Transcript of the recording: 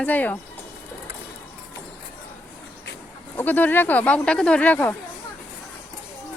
যাইও, ওকে ধরে রাখো, বাবুটাকে ধরে রাখো।